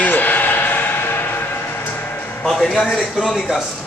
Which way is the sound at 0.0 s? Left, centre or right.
Left.